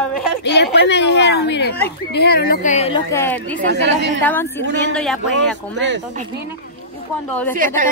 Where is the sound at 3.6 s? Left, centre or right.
Right.